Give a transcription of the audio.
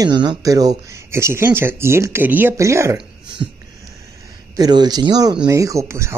¿No? Pero exigencias, y él quería pelear. Pero el Señor me dijo, pues.